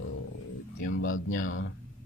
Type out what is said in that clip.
So, ito yung valve niya, oh.